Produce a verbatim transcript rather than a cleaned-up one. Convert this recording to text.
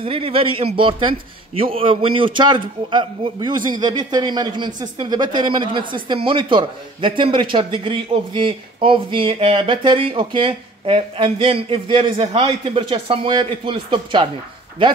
Really very important. You uh, when you charge uh, using the battery management system, the battery management system monitor the temperature degree of the of the uh, battery, okay, uh, and then if there is a high temperature somewhere, it will stop charging. That.